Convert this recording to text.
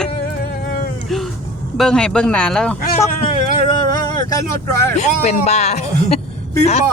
เบิ่งให้เบิ่งหน้าแล้ว Hey, I cannot drive. เป็นบ้า Be.